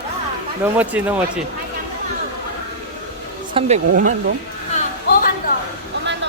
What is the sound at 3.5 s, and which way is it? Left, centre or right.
Speech, right.